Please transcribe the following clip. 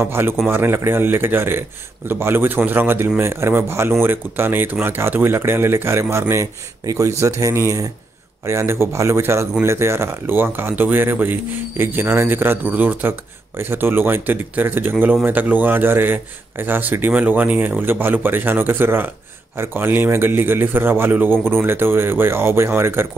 भालू को मारने लकड़ियाँ लेके जा रहे हैं। तो भालू भी सोच रहा हूँ दिल में, अरे मैं भालू हूँ, अरे कुत्ता नहीं, तुम ना क्या तो भी लकड़ियाँ ले लेके आ रहे मारने, मेरी कोई इज्जत है नहीं है। और यहाँ देखो भालू बेचारा ढूंढ लेते यार, लोग कान तो भी अरे भाई एक जना नहीं दिख रहा दूर दूर तक। वैसे तो लोग इतने दिखते रहते जंगलों में तक लोग आ जा रहे हैं, ऐसा सिटी में लोग नहीं है। बोल के भालू परेशान होकर फिर रहा, हर कॉलोनी में गली गली फिर रहा भालू लोगों को ढूंढ लेते हुए, भाई आओ भाई हमारे घर को।